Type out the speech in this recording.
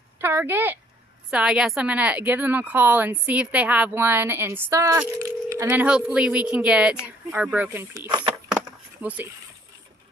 Target. So I guess I'm gonna give them a call and see if they have one in stock, and then hopefully we can get our broken piece. We'll see.